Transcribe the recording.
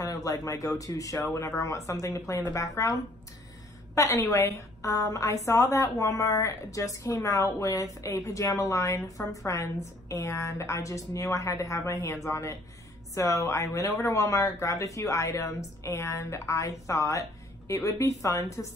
Kind of like my go-to show whenever I want something to play in the background. But anyway, I saw that Walmart just came out with a pajama line from Friends, and I just knew I had to have my hands on it. So I went over to Walmart, grabbed a few items, and I thought it would be fun to